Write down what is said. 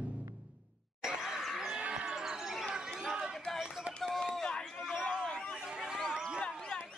Itu betul.